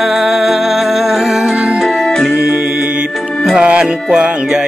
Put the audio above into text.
นิพพานกว้างใหญ่